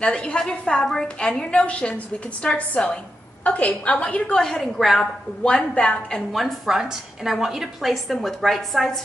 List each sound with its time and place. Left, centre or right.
0.0 s a woman's voice: centre
6.3 s a woman's voice: centre